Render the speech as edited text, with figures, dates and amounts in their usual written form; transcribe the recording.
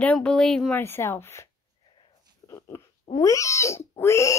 Don't believe myself. Wee! Wee!